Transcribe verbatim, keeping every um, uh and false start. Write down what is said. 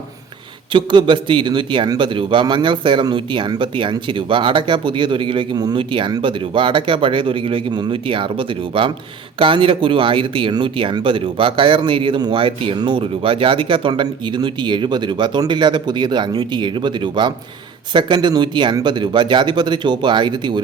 ചുക്ക് ബെസ്റ്റ് ഇരുന്നൂറ്റി അൻപത് രൂപ. മഞ്ഞൾ സേലം നൂറ്റി അൻപത്തി അഞ്ച് രൂപ. അടയ്ക്ക പുതിയത് ഒരു കിലോയ്ക്ക് മുന്നൂറ്റി അൻപത് രൂപ. അടയ്ക്ക പഴയത് ഒരു കിലോയ്ക്ക് മുന്നൂറ്റി അറുപത് രൂപ. കാഞ്ഞിരക്കുരു ആയിരത്തി എണ്ണൂറ്റി അൻപത് രൂപ. കയർ നേരിയത് മൂവായിരത്തി എണ്ണൂറ് രൂപ. ജാതിക്ക തൊണ്ടൻ ഇരുന്നൂറ്റി എഴുപത് രൂപ. തൊണ്ടില്ലാതെ പുതിയത് അഞ്ഞൂറ്റി എഴുപത് രൂപ. സെക്കൻഡ് നൂറ്റി അൻപത് രൂപ. ജാതിപത്രി ചുവപ്പ് ആയിരത്തി ഒരു.